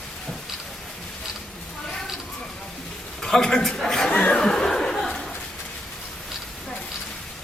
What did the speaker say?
방향.